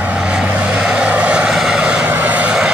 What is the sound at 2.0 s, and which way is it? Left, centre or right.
Vehicle, right.